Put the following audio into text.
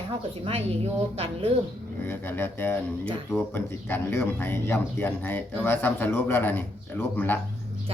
เฮาก็สิมาอีกอยู่กันลืม เออก็แล้วแต่ YouTube เพิ่นสิกันเริ่มให้ย้ำเตือนให้ แต่ว่าซ้ำสรุปแล้วล่ะนี่สรุปมันละ